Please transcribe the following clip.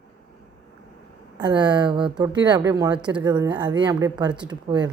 அதை தொட்டியில் அப்படியே முளைச்சிருக்குதுங்க. அதையும் அப்படியே பறிச்சுட்டு போயிடலாம்.